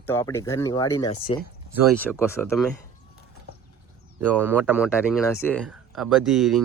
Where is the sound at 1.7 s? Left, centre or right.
Centre.